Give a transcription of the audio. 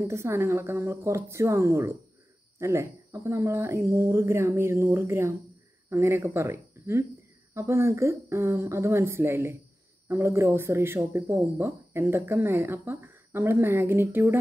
അങ്ങനത്തെ സാധനങ്ങളൊക്കെ നമ്മൾ കുറച്ച് വാങ്ങുള്ളൂ, അല്ലേ? അപ്പോൾ നമ്മൾ ഈ 100 ഗ്രാം, 200 ഗ്രാം അങ്ങനെയൊക്കെ പറയും. അപ്പോൾ നിങ്ങൾക്ക് അത് മനസ്സിലായില്ലേ? നമ്മൾ ഗ്രോസറി ഷോപ്പിൽ പോകുമ്പോൾ എന്തൊക്കെ, അപ്പോൾ നമ്മൾ മാഗ്നിറ്റ്യൂഡ്.